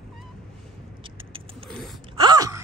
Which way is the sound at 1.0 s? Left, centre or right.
Centre.